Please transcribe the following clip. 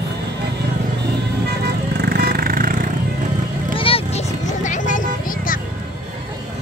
ولا ودي معنا البريكه.